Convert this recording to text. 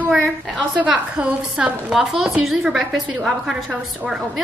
I also got Cove some waffles. Usually for breakfast we do avocado toast or oatmeal.